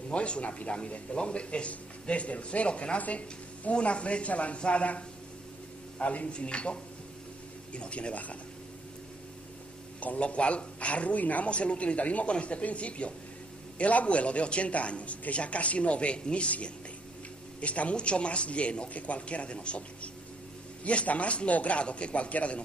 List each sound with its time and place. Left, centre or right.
0.1 s a man's voice: left
9.9 s a woman's voice: left